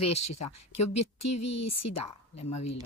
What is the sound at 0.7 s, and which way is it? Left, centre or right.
Speech, left.